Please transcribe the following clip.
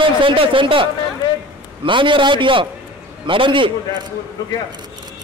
Center, center. Ma'am, you're right here. Madam ji.